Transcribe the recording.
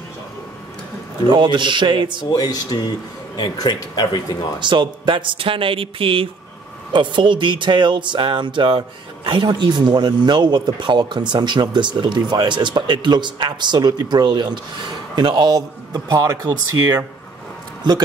All the shades. Full HD and crank everything on. So that's 1080p, full details, and I don't even want to know what the power consumption of this little device is, but it looks absolutely brilliant. You know, all the particles here. Look